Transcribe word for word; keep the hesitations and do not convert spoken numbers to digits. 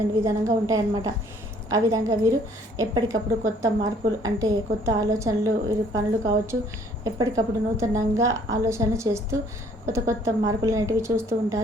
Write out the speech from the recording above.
విధానంగా ఉంటాయన్నమాట. ఆ విధంగా వీరు ఎప్పటికప్పుడు కొత్త మార్పులు అంటే కొత్త ఆలోచనలు, వీరి పనులు కావచ్చు, ఎప్పటికప్పుడు నూతనంగా ఆలోచన చేస్తూ కొత్త కొత్త మార్పులు అనేటివి చూస్తూ ఉంటారు.